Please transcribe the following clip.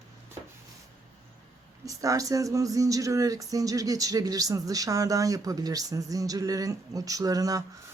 İsterseniz bunu zincir örerek zincir geçirebilirsiniz. Dışarıdan yapabilirsiniz. Zincirlerin uçlarına.